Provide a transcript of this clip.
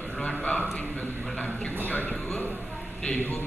Loan báo tin mừng và làm chứng cho Chúa. Thì hôm